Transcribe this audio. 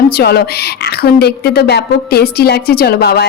চলো এখন দেখতে তো ব্যাপক টেস্টি লাগছে, চলো বাবা।